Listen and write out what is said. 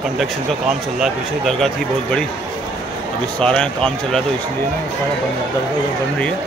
Construction का काम चल रहा है पीछे, दरगाह थी बहुत बड़ी, अभी सारा यहाँ काम चल रहा है तो इसलिए ना सारा बन रहा है, दरगाह उधर बन रही है।